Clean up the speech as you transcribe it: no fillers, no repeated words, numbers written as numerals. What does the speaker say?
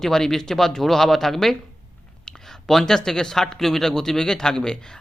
ভারী বৃষ্টিপাত, ঝোড়ো হাওয়া থাকবে, 50 থেকে 60 কিলোমিটার গতিবেগে থাকবে।